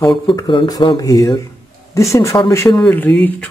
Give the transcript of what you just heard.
Output current from here. This information will reach